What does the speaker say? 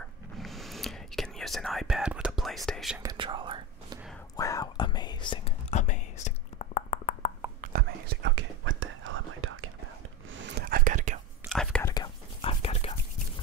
You can use an iPad with a PlayStation controller. Wow, amazing, amazing, amazing. Okay, what the hell am I talking about? I've got to go. I've got to go. I've got to go.